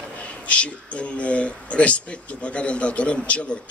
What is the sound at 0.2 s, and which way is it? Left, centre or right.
A man's voice, left.